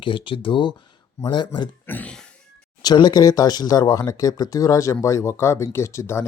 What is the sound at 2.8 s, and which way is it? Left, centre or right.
Speech, left.